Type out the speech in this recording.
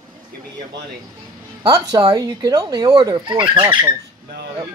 Give me your money. I'm sorry, you can only order 4 tacos. No, you